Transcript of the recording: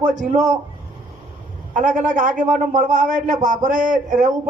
જિલ્લો અલગ અલગ આગેવાનો મળવા આવે એટલે ભાભરે રહેવું.